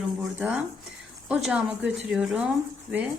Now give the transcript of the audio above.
Burada ocağıma götürüyorum ve